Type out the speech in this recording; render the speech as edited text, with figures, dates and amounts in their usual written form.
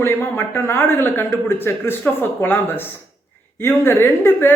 மூலியமா மற்ற நாடுகளை கண்டுபிடிச்ச கிறிஸ்டோபர் கொலம்பஸ், இவங்க ரெண்டு பேர்.